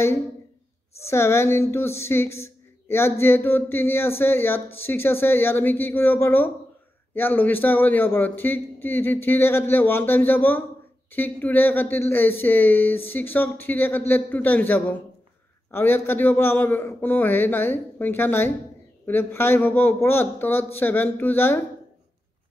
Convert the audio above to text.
7 into 6। ইয়াত যিহেতু 3 আছে, ইয়াত 6 আছে, ইয়াত আমি কি কৰিব পাৰোঁ? ইয়াত লঘিষ্ঠ কৰি নিব পাৰোঁ। থ্ৰীক থ্ৰীৰে কাটিলে ওৱান টাইম যাব, থ্ৰীক টুৰে কাটিলে, ছিক্সক থ্ৰীৰে কাটিলে টু টাইমছ যাব। আৰু ইয়াত কাটিব পৰা আমাৰ কোনো হেৰি নাই, সংখ্যা নাই। গতিকে 5 হ'ব ওপৰত, তলত 7 2 জাৰ।